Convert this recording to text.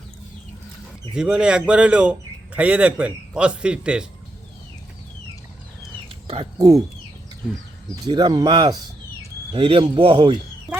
জীবনে একবার হইলেও খাইয়ে দেখবেন, অস্থির টেস্ট। কাকু, যেরাম মাছ সেইরাম বহই।